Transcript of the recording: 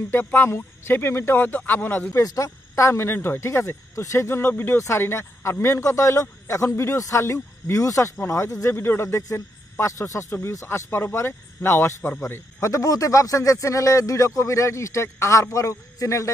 পামু সেই পেমেন্টটা হয়তো আবো না যদি পেজটা টার্মিনেন্ট হয়, ঠিক আছে? তো সেই জন্য ভিডিও ছাড়ি না। আর মেন কথা হলো এখন ভিডিও ছাড়লেও ভিউজ আসবো না, হয়তো যে ভিডিওটা দেখছেন 500-700 ভিউজ আসবারও পারে, নাও আসবার পারে। হয়তো বহুতে ভাবছেন যে চ্যানেলে দুইটা কপিরাইট স্ট্রাইক আহার পরেও চ্যানেলটা।